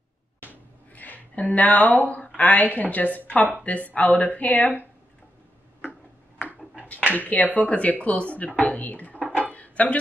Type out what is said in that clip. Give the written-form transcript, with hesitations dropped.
And now I can just pop this out of here. Be careful because you're close to the blade. So I'm just